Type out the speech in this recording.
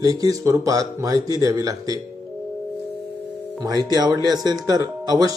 लेखी स्वरूपात माहिती द्यावी लागते. माहिती आवडली असेल तर अवश्य.